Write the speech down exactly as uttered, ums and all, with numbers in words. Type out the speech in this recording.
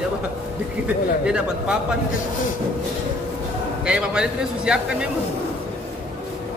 Dia, dia dapat papan kan. Kayak papan itu dia sudah siapkan memang.